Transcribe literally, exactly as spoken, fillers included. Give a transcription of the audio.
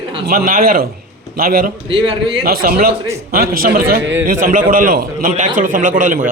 ಮತ್ತು ನಾವ್ಯಾರು ನಾವ್ಯಾರು? ನೀವ್ಯಾರು? ನೀವು? ನಾವು ಸಂಬಳ, ಹಾಂ, ಕಸ್ಟಮರ್ಸ್. ನೀವು ಸಂಬಳ ಕೊಡಲ್ಲ ನಾವು. ನಮ್ಮ ಟ್ಯಾಕ್ಸ್ ಸಂಬಳ ಕೊಡಲ್ಲ ನಿಮ್ಗೆ.